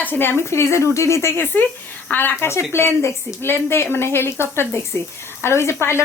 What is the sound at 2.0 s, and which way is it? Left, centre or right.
A woman's voice, left.